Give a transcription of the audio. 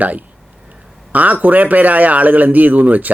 ആ കുറേ പേരായ ആളുകൾ എന്ത് ചെയ്തു എന്ന് വെച്ചാൽ,